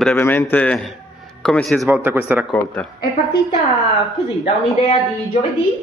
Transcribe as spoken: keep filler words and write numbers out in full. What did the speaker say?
Brevemente, come si è svolta questa raccolta? È partita così, da un'idea di giovedì.